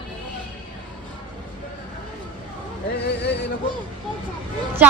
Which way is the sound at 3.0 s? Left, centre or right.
Left.